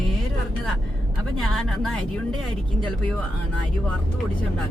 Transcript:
നേരെ അറിഞ്ഞതാ. അപ്പൊ ഞാൻ അന്ന് അരിയുണ്ട ആയിരിക്കും ചിലപ്പോ ഈ അരി വറുത്ത് പൊടിച്ചുണ്ടാക്കും.